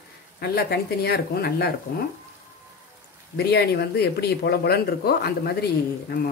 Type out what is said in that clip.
நல்லா தனித்தனியாக இருக்கும், நல்லா இருக்கும். பிரியாணி வந்து எப்படி பொல பொலன்னு இருக்கோ அந்த மாதிரி நம்ம.